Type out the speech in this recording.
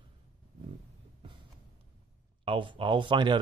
I'll find out.